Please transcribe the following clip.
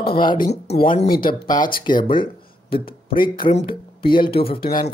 Of adding 1 meter patch cable with pre-crimped PL259